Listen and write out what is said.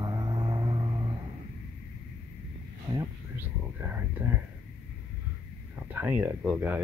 Yep, there's a little guy right there. How tiny that little guy